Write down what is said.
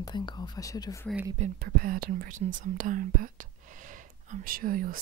Think of. I should have really been prepared and written some down, but I'm sure you'll